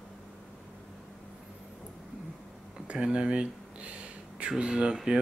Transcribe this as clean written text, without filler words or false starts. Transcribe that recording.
Okay, let me choose the